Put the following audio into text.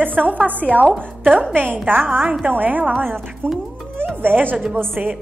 Expressão facial também, tá? Ah, então ela, ó, ela tá com inveja de você.